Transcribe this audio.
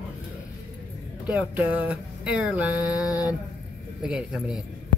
Delta Airline. Look at it coming in.